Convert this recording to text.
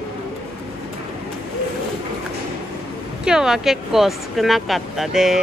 今日は結構少なかったです。